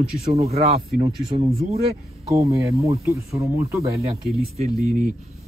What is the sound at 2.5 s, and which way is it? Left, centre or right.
Speech, centre.